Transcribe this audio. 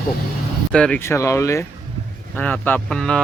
तर रिक्षा लावले आणि आता आपण.